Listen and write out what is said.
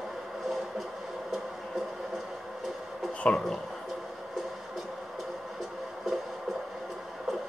Oh là là.